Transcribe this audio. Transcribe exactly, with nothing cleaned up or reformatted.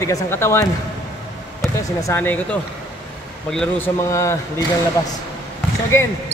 Tigas ang katawan. Ito, sinasanay ko to. Maglaro sa mga ligang labas. So again,